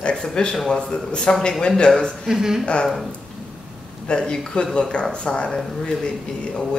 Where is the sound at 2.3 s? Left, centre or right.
Centre.